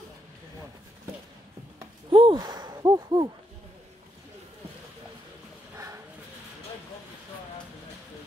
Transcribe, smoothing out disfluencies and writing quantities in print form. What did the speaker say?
Whew, whew, whew.